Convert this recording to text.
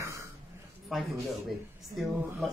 Five finger away. Still not.